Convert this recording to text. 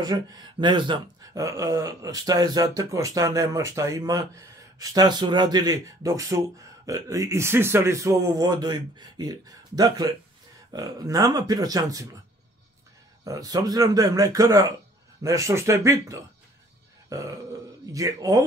Ne znam šta je zatekao, šta nema, šta ima, šta su radili dok su isisali svu ovu vodu. Dakle, nama Piroćancima, s obzirom da je mlekara nešto što je bitno, je ovo